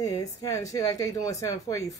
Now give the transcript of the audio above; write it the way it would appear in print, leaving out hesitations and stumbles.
Yeah, it's kind of shit like they doing something for you.